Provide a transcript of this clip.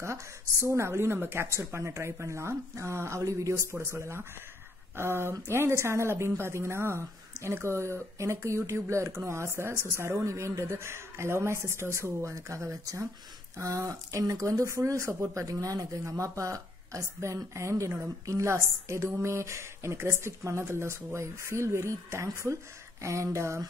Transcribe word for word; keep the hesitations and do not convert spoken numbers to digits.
சூன் அவளையும் நம்ம கேப்சர் பண்ண ட்ரை பண்ணலாம். ஆஹ் அவளையும் வீடியோஸ் போட சொல்லலாம். ஆஹ் ஏன் இந்த சேனல் அப்படின்னு பார்த்தீங்கன்னா, எனக்கு எனக்கு யூடியூப்ல இருக்கணும் ஆசை. So சரோனிவேன்றது I love my sister, so அதுக்காக வச்சேன். ஆஹ் எனக்கு வந்து ஃபுல் சப்போர்ட் பார்த்தீங்கன்னா எனக்கு எங்கள் அம்மா அப்பா, ஹஸ்பண்ட் அண்ட் என்னோட இன்லாஸ் எதுவுமே எனக்கு ரெஸ்ட்ரிக்ட் பண்ணதில்லை. So I feel very thankful and.